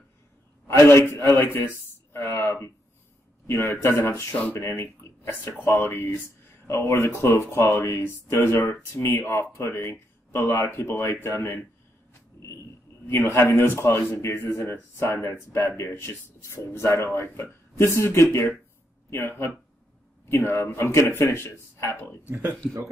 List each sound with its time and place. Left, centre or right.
0.7 s speech: left
11.1 s speech: left
12.1 s a sound: left
13.0 s speech: left
22.3 s speech: right